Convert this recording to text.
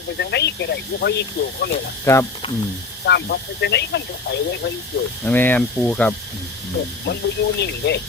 ไปทางไหนก็ได้คือพระอีโจเขาเนี่ยล่ะ ครับ อืม ตามพัดไปทางไหนมันก็ไปเลยพระอีโจ แมนปูครับ มันบ่อยู่นิ่งเด้